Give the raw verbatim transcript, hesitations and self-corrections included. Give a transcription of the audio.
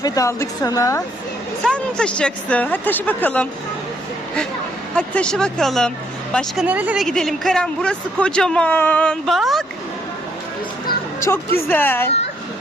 Ve aldık sana. Sen mi taşıyacaksın? Hadi taşı bakalım. Hadi taşı bakalım. Başka nerelere gidelim Karen? Burası kocaman. Bak. Çok güzel.